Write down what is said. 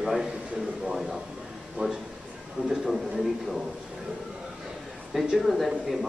Right to fill the boy up, but we just don't have any clothes. The children then came.